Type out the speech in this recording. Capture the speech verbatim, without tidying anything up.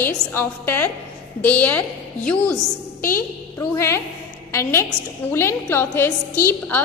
After their use, T true है। And next, woollen clothes keep a.